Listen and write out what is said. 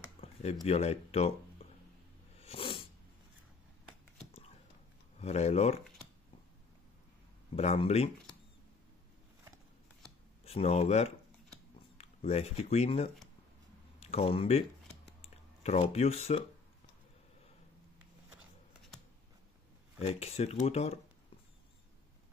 E Violetto. Rellor, Bramblin, Snover, Vespiquen, Combi, Tropius, Exeggutor.